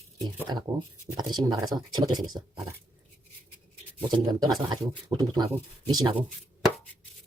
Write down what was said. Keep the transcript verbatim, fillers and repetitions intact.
예, 까갖고 우리 밭에서 심은 마가라서 제멋대로 생겼어. 마가. 못생긴 걸 떠나서 아주 울퉁불퉁하고 늘씬하고.